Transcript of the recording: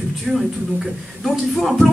Culture et tout. Donc il faut un plan.